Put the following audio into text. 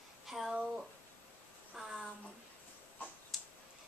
Hell.